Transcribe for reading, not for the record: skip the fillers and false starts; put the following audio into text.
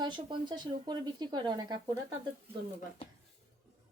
650-এর উপরে বিক্রি করে অনেক আপুরা, তাদের ধন্যবাদ।